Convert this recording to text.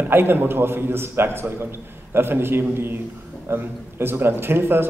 Eigenen Motor für jedes Werkzeug. Und da finde ich eben der sogenannte Tilther,